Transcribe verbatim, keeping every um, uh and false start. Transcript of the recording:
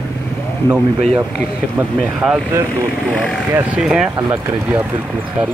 नोमी भाई आपकी खिदमत में हाजिर। दोस्तों आप कैसे हैं? अल्लाह करे जी आप बिल्कुल खैरियत।